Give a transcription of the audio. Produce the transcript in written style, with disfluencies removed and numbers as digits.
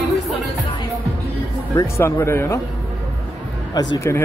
Brixton weather, you know. As you can hear.